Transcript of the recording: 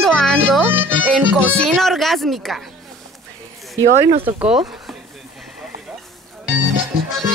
Ando en Cocina Orgásmica. Y hoy nos tocó.